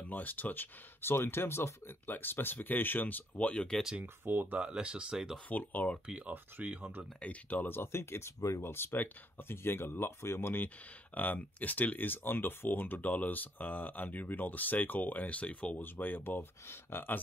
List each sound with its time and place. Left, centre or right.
0.0 s speech: left; by 3.8 s centre
4.0 s speech: right
4.6 s speech: centre
5.5 s speech: left
6.0 s speech: centre
6.3 s speech: right
7.2 s speech: left
7.6 s speech: left
8.4 s speech: left
8.6 s speech: left
11.1 s speech: left
15.8 s speech: left